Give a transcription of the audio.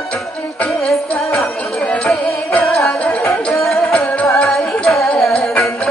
വ്യത്യസ്ത.